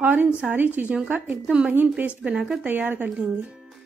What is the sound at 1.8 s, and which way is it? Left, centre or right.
Speech, right.